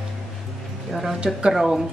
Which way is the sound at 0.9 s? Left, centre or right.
Centre.